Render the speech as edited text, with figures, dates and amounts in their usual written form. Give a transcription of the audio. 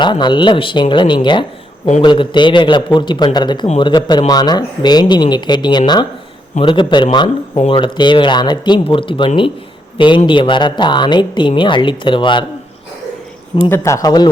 நல்ல விஷயங்களை நீங்கள் உங்களுக்கு தேவைகளை பூர்த்தி பண்ணுறதுக்கு முருகப்பெருமானை வேண்டி நீங்கள் கேட்டிங்கன்னா முருகப்பெருமான் உங்களோட தேவைகளை அனைத்தையும் பூர்த்தி பண்ணி வேண்டிய வரத்தை அனைத்தையுமே அள்ளித்தருவார். இந்த தகவல்.